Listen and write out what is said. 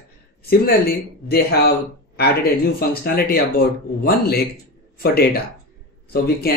Similarly, they have added a new functionality about OneLake for data. So we can